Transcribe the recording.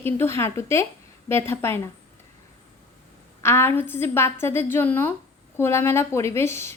কিন্তু হাঁটুতে ব্যথা পায় না। আর হচ্ছে যে বাচ্চাদের জন্য খোলামেলা পরিবেশ।